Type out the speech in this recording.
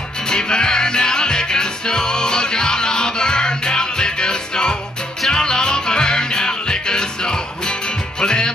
He burned down the liquor store. John Law burned down the liquor store. John Law burned down the liquor store. Well,